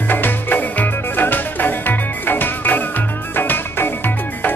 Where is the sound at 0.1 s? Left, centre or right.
Left.